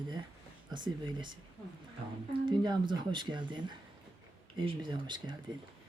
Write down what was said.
De nasip eylesin. Dünyamıza hoş geldin. Evimize hoş geldin.